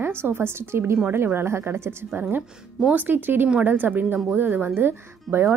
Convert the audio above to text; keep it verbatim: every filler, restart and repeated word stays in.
So first three D model எவ்வளோ அழகாக கிடச்சிருச்சு பாருங்கள். Mostly three D models அப்படிங்கும்போது அது வந்து பயோ.